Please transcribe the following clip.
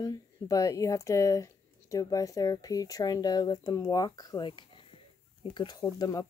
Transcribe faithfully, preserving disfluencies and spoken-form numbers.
But you have to do it by therapy, trying to let them walk. Like, you could hold them up.